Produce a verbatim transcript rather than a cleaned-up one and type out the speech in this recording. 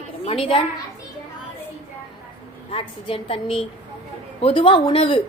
மனிதன் ஆக்சிஜன், தண்ணி, பொதுவா உணவு.